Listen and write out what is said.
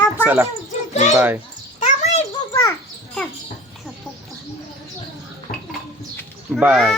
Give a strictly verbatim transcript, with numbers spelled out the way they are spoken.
चला, bye bye.